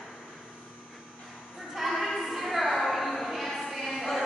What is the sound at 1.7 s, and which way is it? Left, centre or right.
Music, centre.